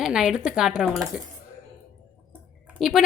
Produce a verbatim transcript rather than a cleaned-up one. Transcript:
நான் எடுத்து காட்டுறேன் உங்களுக்கு. இப்போ.